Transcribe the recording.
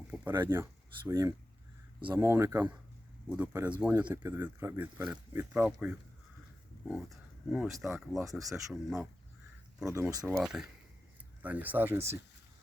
Попередньо своїм замовникам буду передзвонити перед відправкою. От. Ну, ось так, власне, все, що мав продемонструвати дані саджанці.